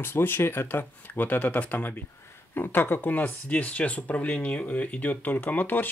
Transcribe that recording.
Случае это вот этот автомобиль. Ну, так как у нас здесь сейчас управление идет только моторчик,